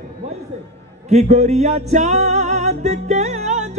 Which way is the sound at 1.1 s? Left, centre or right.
Right.